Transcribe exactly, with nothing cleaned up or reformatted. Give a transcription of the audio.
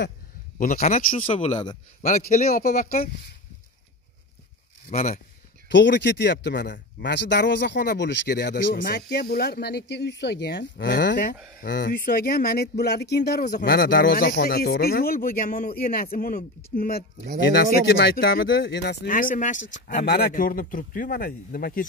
Buni qanaqa tushunsa bo'ladi? Mana keling opa buyoqqa. Mana to'g'ri ketyapti mana. Mana shu darvozaxona bo'lishi kerak adashmasam. Yo'q, matga bular mana yerga uy solgan, matda uy solgan, mana bularni keyin darvozaxona. Mana darvozaxona, to'g'rimi? Eski yo'l bo'lgan, mana enasi, mana nima Enasniki maytdamidi? Enasini uyi? Mana shu, mana shu chiqqan. Mana ko'rinib turibdi-yu, mana nima.